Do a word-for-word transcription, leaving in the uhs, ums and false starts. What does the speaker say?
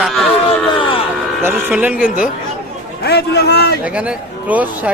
দর্শক শুনলেন কিন্তু এখানে ক্রোশ।